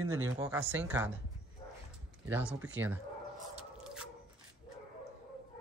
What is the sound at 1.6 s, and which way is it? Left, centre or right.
Dog, centre.